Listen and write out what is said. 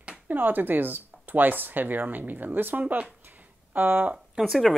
You know what, it is twice heavier maybe than this one, but consider